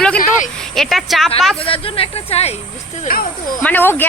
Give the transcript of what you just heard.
কিন্তু এটা চা পাফ জন্য একটা চাই, বুঝতে পেরেছি। মানে ও।